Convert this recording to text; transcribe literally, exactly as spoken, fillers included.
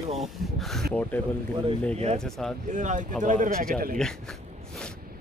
Portable grill लेके आए थे साथ, हवा अच्छी चल रही है।